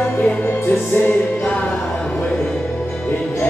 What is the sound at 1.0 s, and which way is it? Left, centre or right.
Music, left.